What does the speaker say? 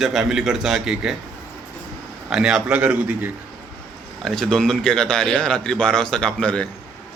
फॅमिलीकडचा हा केक आहे आणि आपला घरगुती केक. आणि असे दोन दोन केक आता आर्या रात्री 12 वाजता कापणार आहे.